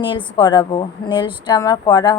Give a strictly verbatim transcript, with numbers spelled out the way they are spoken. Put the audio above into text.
Nails করাবো। নেলসটা আমার করা।